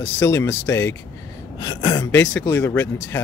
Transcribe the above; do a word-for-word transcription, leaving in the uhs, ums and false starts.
A silly mistake. Basically, the written test.